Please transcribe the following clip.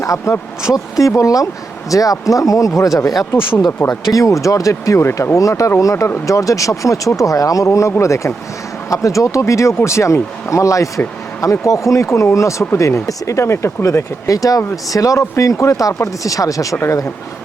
আপনার সত্যি বললাম যে আপনার মন ভরে যাবে, এত সুন্দর product, pure georgette, pure. এটার ওড়নাটার জর্জেট সবসময় ছোট হয়। আর আমার ওড়নাগুলো দেখেন, আপনি যত ভিডিও করছি আমি আমার লাইফে, আমি কখনোই কোনো ওড়না ছোটো দিই নাই। এটা আমি একটা খুলে দেখে, এটা সেলারও প্রিন্ট করে তারপর দিচ্ছি 750 টাকা। দেখেন।